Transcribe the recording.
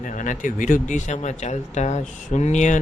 અને આનાથી વિરુદ્ધ દિશામાં ચાલતા શૂન્ય.